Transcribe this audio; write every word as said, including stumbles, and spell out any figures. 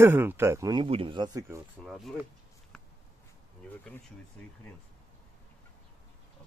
Так, ну не будем зацикливаться на одной. Не выкручивается и хрен.